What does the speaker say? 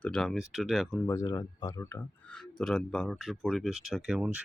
তো ড্রাম স্টাডে এখন বাজে রাত 12টা। তো রাত 12টার পরিবেশটা কেমন?